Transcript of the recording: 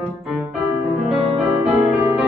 (no speech)